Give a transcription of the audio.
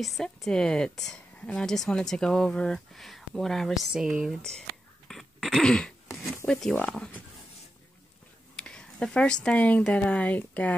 Sent it, and I just wanted to go over what I received with you all. The first thing that I got